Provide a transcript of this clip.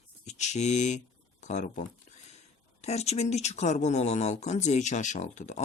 2 karbon. Tərkibində 2 karbon olan alkan C2H6-dır.